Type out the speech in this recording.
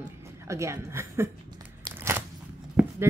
Again.